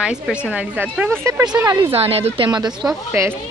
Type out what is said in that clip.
Mais personalizados, pra você personalizar, né, do tema da sua festa.